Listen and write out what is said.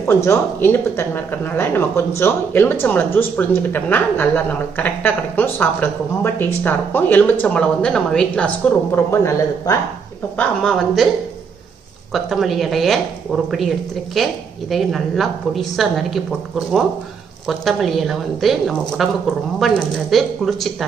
கொஞ்சம் இனிப்பு தன்மை இருக்கிறதுனால நம்ம கொஞ்சம் எலுமிச்சம்பழம் ஜூஸ் புழிஞ்சுக்கிட்டோம்னா நல்லா நம்மளுக்கு கரெக்டாக கிடைக்கும். சாப்பிட்றதுக்கு ரொம்ப டேஸ்ட்டாக இருக்கும். எலுமிச்சம்பழம் வந்து நம்ம வெயிட் லாஸ்க்கு ரொம்ப ரொம்ப நல்லதுப்பா. இப்போப்பா அம்மா வந்து கொத்தமல்லி இலையை ஒரு பிடி எடுத்திருக்கேன். இதையும் நல்லா பொடிசாக நறுக்கி போட்டுக்கிடுவோம். கொத்தமல்லி இலை வந்து நம்ம உடம்புக்கு ரொம்ப நல்லது, குளிர்ச்சி.